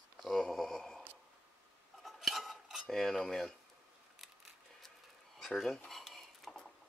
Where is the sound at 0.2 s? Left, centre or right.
Centre.